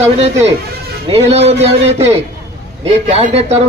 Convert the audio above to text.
అవినీతి, నీలో ఉంది అవినీతి. నీ క్యాండిడేట్ తరఫు.